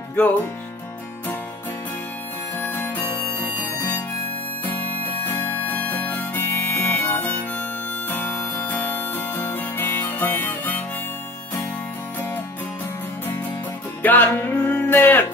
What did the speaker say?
Ghost. Forgotten and